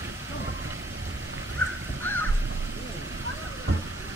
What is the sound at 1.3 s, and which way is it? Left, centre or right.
Crow, right.